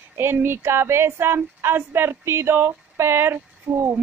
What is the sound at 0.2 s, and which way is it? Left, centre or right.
Speech, right.